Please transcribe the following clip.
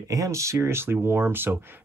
And seriously warm, so